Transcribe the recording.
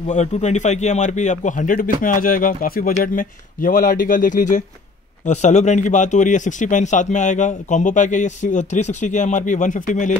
225 की MRP आपको 100 rupees में आ जाएगा, काफ़ी बजट में। ये वाला आर्टिकल देख लीजिए, सेलो ब्रांड की बात हो रही है, 60 पेन साथ में आएगा, कॉम्बो पैक है ये, 360 की MRP 150 में ले।